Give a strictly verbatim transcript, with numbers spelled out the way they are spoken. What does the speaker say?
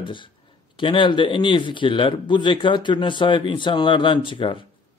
Genelde en iyi fikirler bu zeka türüne sahip insanlardan çıkar.